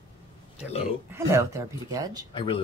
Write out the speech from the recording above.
Hello. Hello, Therapeutic Edge. I really